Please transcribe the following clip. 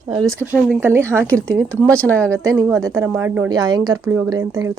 Description ಲಿಂಕಲ್ಲಿ ಹಾಕಿರ್ತೀನಿ. ತುಂಬ ಚೆನ್ನಾಗಾಗುತ್ತೆ, ನೀವು ಅದೇ ಥರ ಮಾಡಿ ನೋಡಿ. ಅಯ್ಯಂಗಾರ್ ಪುಳಿಯೋಗರೆ ಅಂತ ಹೇಳ್ತಾರೆ.